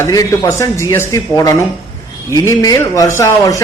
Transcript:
18% GST போடணும். இனிமேல் வருஷா வருஷம்.